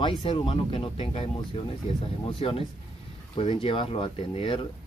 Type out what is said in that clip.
Hay ser humano que no tenga emociones y esas emociones pueden llevarlo a tener